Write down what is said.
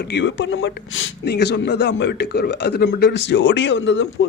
ஆர்கியூவே பண்ண மாட்டேன். நீங்கள் சொன்னதை அம்மா வீட்டுக்கு வருவேன். அது நம்ம ஜோடியாக வந்தால் தான் போதும்.